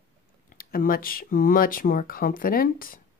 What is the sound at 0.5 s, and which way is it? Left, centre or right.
Speech, left.